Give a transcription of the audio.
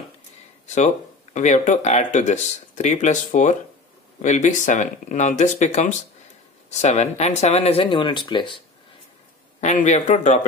So we have to add to this. 3 plus 4 will be 7. Now this becomes 7, and 7 is in units place. And we have to drop